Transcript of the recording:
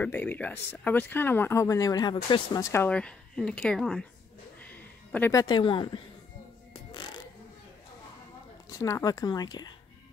Baby dress. I was kind of hoping they would have a Christmas color in the Caron, but I bet they won't. It's not looking like it.